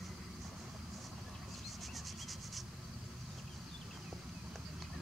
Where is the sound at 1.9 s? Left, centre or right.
Centre.